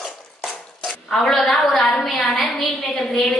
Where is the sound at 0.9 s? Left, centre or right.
Centre.